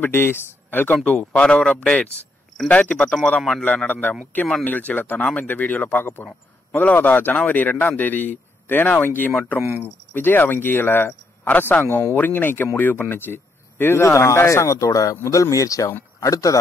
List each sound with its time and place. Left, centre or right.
0.0 s a man's voice: left
9.6 s speech: right
9.8 s speech: left